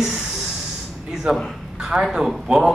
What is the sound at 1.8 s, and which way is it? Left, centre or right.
Speech, centre.